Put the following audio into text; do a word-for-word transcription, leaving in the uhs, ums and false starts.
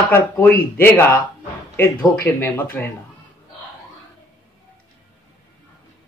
कर कोई देगा, इस धोखे में मत रहना।